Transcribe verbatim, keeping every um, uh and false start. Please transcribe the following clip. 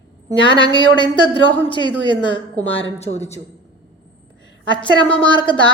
ഞാൻ അങ്ങയോട് എന്ത് ദ്രോഹം ചെയ്തു എന്ന് കുമാരൻ ചോദിച്ചു. അച്ഛനമ്മമാർക്ക്.